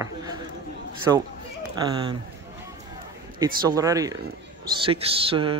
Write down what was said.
So it's already 6.